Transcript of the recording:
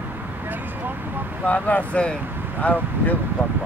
Can at least one come up? No, I'm not saying I don't give a fuck about.